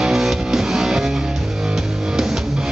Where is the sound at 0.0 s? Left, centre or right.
Centre.